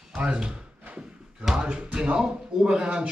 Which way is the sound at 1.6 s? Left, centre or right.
Right.